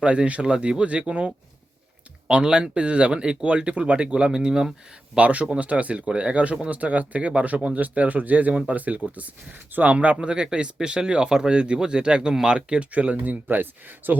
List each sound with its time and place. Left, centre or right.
0.0 s speech: right
0.4 s speech: centre
2.2 s speech: right
5.1 s speech: right
10.2 s speech: right
12.3 s speech: centre
12.5 s speech: right
12.9 s speech: right
13.3 s speech: right